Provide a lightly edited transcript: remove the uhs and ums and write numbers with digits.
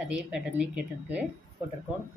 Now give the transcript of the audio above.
அதே பேட்டர்ன்லேயே கேட்டிருக்கு, போட்டிருக்கோம்.